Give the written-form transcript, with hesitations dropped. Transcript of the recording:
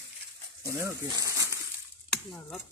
¿Poner o qué?